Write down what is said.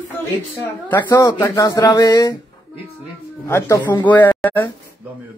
Tak co, tak na zdraví. Ať to funguje.